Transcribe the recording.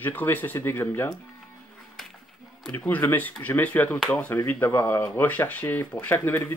J'ai trouvé ce CD que j'aime bien. Et du coup, je mets celui-là tout le temps. Ça m'évite d'avoir à rechercher pour chaque nouvelle vidéo.